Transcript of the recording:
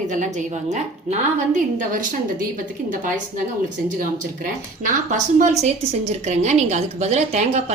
இதெல்லாம் செய்வாங்க. நான் வந்து இந்த வருஷம் இந்த தீபத்துக்கு இந்த பாயசம் தாங்க உங்களுக்கு செஞ்சு காமிச்சிருக்கிறேன். நான் பசும்பால் சேர்த்து செஞ்சுருக்கிறேங்க. நீங்கள் அதுக்கு பதிலாக தேங்காய் பால்.